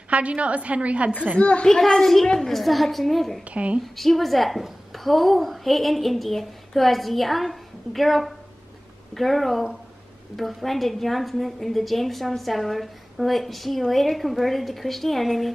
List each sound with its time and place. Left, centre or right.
0.1 s a woman's voice: right
1.4 s a child's voice: left
1.7 s a child's voice: centre
2.5 s a woman's voice: centre
3.4 s a woman's voice: right
3.8 s a woman's voice: centre